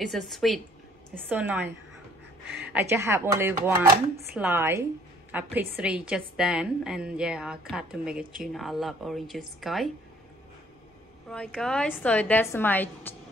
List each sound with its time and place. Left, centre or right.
0.0 s a woman's voice: centre
8.2 s speech: right
8.5 s a woman's voice: centre
11.2 s a woman's voice: centre